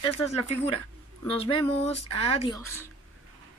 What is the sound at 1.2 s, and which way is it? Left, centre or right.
Speech, centre.